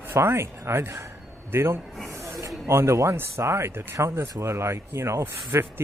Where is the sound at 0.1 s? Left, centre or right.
Right.